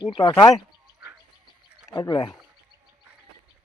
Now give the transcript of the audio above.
ઊંચા થાય એટલે.